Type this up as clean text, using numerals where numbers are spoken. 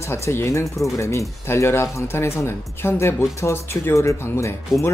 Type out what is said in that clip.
자체 예능 프로그램인 달려라 방탄에서는 현대 모터 스튜디오를 방문해 보물.